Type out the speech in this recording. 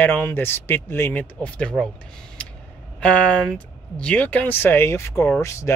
On the speed limit of the road. And you can say, of course,